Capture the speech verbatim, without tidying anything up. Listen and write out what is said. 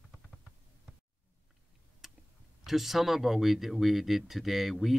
To sum up what we, we did today, we